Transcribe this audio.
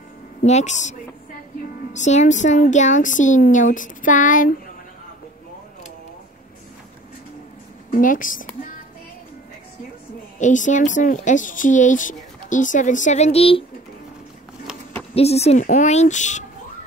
Next, Samsung Galaxy Note 5. Next, a Samsung SGH E770. This is in orange.